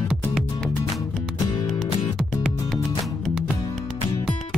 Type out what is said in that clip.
(no speech)